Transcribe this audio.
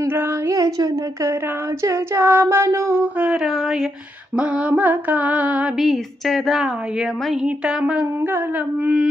जनकराजजा Manoharrai मामकाभीष्टदाय महितमङ्गलम्.